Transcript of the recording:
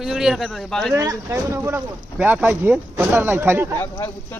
Pack आहे घे, पडणार नाही खाली. उत्तर.